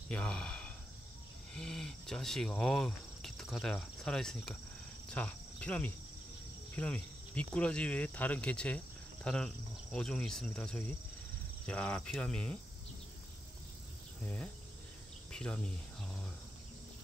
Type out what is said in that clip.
야, 자식, 어우, 기특하다. 야. 살아있으니까. 자, 피라미, 피라미. 미꾸라지 외에 다른 개체, 다른 어종이 있습니다, 저희. 야, 피라미. 예, 피라미.